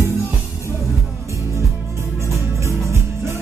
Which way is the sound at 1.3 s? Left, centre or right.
Right.